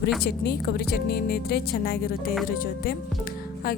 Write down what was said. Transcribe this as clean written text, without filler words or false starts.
ಕೊಬ್ಬರಿ ಚಟ್ನಿ. ಕೊಬ್ಬರಿ ಚಟ್ನಿ ಏನಿದ್ರೆ ಚೆನ್ನಾಗಿರುತ್ತೆ ಇದ್ರ ಜೊತೆ. ಹಾಗೆ.